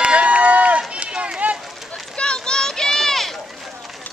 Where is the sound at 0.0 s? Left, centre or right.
Right.